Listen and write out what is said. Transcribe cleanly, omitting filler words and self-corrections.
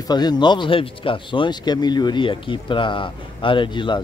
Fazendo novas reivindicações, que é melhoria aqui para a área de lazer.